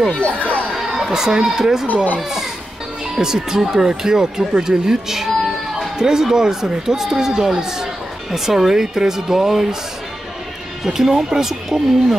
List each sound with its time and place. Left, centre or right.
0.2 s speech: left
0.7 s speech: centre
3.2 s speech: centre
10.8 s speech: centre